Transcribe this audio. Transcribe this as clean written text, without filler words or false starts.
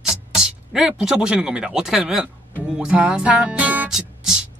치치를 붙여보시는 겁니다. 어떻게 하냐면 5, 4, 3, 2, 치치.